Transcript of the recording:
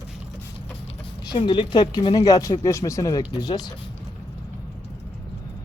Şimdilik tepkiminin gerçekleşmesini bekleyeceğiz.